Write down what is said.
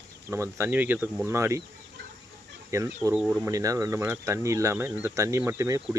நம்ம அந்த தண்ணி வைக்கிறதுக்கு முன்னாடி ஒரு மணி நேரம் 2 மணி நேரம் தண்ணி இல்லாமல் இந்த தண்ணி மட்டுமே.